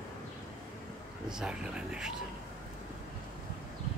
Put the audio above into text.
Zažele nešto.